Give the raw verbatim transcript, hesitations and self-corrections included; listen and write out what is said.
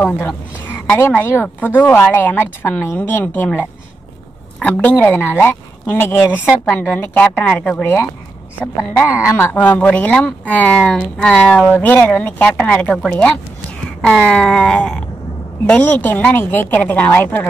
வந்துடும். அதே மாதிரி ஒரு புது ஆளை எமர்ஜ் பண்ணணும் இந்தியன் டீமில் அப்படிங்கிறதுனால இன்றைக்கி ரிஷப் பண்ட் வந்து கேப்டனாக இருக்கக்கூடிய ரிஷப் பண்டா ஆமாம் ஒரு இளம் வீரர் வந்து கேப்டனாக இருக்கக்கூடிய டெல்லி டீம் தான் இன்றைக்கி ஜெயிக்கிறதுக்கான வாய்ப்புகள்.